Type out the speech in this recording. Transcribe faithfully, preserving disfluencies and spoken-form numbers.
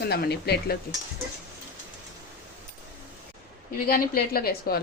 ఉందామండి ప్లేట్లోకి. ఇవి కానీ ప్లేట్లోకి వేసుకోవాలి.